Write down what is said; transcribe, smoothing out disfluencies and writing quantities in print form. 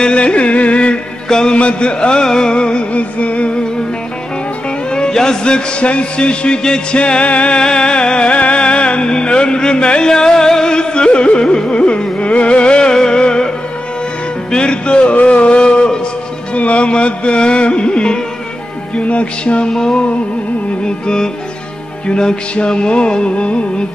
Kalmadı ağzı. Yazık sensin şu geçen ömrüme yazık. Bir dost bulamadım. Gün akşam oldu, gün akşam oldu.